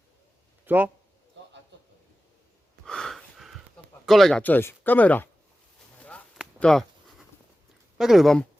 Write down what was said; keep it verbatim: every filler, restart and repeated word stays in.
Co? Kolega, cześć. Kamera. Tak. Nagrywam.